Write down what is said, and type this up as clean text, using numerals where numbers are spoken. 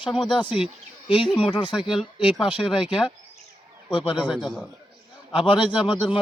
মধ্যে আছি, এই যে মোটর সাইকেল এই পাশে রাইখা ওই পারে যাইতে হয়। আবার এই যে আমাদের।